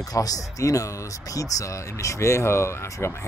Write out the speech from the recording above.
Costino's Pizza in Mission Viejo after I got my hair.